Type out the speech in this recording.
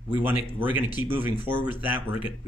We're going to keep moving forward with that.